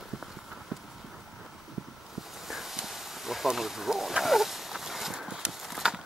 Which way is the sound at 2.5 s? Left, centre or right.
Centre.